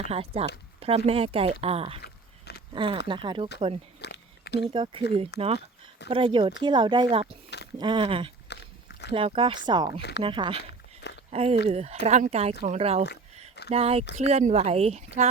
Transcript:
นะคะจากพระแม่ไกอา นะคะทุกคน นี่ก็คือเนาะประโยชน์ที่เราได้รับ แล้วก็สองนะคะ เออร่างกายของเรา ได้เคลื่อนไหว